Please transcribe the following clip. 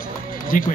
Dziękuję.